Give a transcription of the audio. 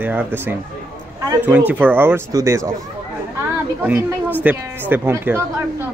They have the same. 24 hours, 2 days off. Ah, because in my home care, Step home care. 12 hours.